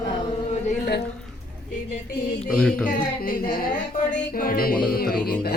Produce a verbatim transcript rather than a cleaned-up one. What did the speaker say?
ಅದು ಹಿಟ್ಟು ಎಲ್ಲ ಮಾಡಕತ್ತಾರೆ ಇವ್ರು.